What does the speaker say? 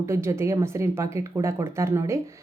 ಊಟದ ಜೊತೆಗೆ ಮೊಸರಿನ ಪಾಕೆಟ್ ಕೂಡ ಕೊಡ್ತಾರೆ ನೋಡಿ.